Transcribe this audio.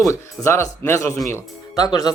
Зараз не зрозуміло. Також.